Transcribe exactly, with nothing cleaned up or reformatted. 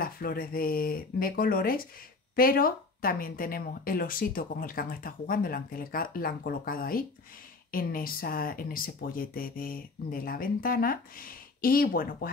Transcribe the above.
Las flores de, de colores, pero también tenemos el osito con el que han estado jugando, el que le han colocado ahí en, esa, en ese pollete de, de la ventana. Y bueno, pues.